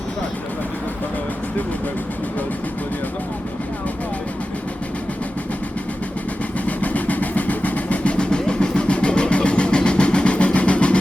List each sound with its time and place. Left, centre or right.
6.7 s train: left